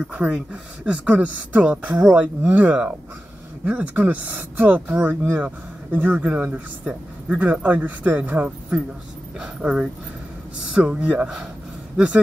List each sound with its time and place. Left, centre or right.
0.0 s speech: centre
9.4 s speech: centre
11.1 s speech: centre